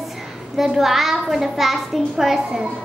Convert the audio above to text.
The dua for the fasting person.